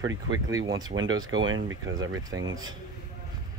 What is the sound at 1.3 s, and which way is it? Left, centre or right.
Speech, right.